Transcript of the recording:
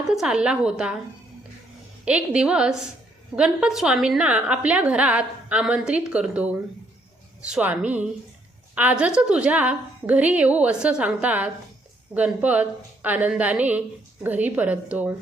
चालला होता. एक दिवस गणपत स्वामींना आपल्या घरात आमंत्रित करतो. स्वामी आजच तुझ्या घरी येऊ असं सांगतात. गणपत आनंदाने घरी परततो.